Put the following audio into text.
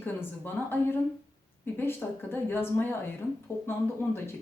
Dakikanızı bana ayırın. Bir 5 dakikada yazmaya ayırın. Toplamda 10 dakika.